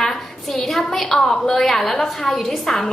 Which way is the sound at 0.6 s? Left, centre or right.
Centre.